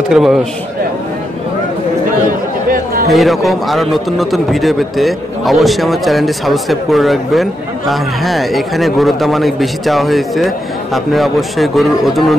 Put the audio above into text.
বয়স। এইরকম আরও নতুন নতুন ভিডিও পেতে অবশ্যই আমার চ্যানেলটি সাবস্ক্রাইব করে রাখবেন। আর হ্যাঁ, এখানে গরুর দাম অনেক বেশি চাওয়া হয়েছে, আপনারা অবশ্যই গরুর ওজন।